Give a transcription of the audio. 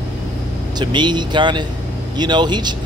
To me, he kind of, you know, he.